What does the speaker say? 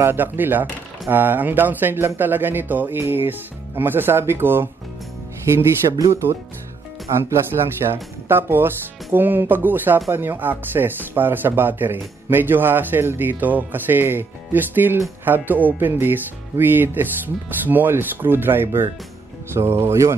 Product nila. Ang downside lang talaga nito is, ang masasabi ko, hindi siya Bluetooth, ANT Plus lang siya. Tapos, kung pag-uusapan yung access para sa battery, medyo hassle dito kasi you still have to open this with a small screwdriver. So, yun.